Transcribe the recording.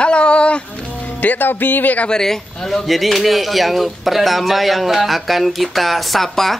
Halo, Dek Tobi, piye kabare? Halo, jadi ini yang pertama yang akan kita sapa.